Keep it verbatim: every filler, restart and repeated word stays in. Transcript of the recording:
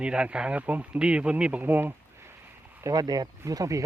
นี่ด้านข้างครับผมดีเพิ่นมีบักม่วง แต่ว่าแดดอยู่ทั้งพี่.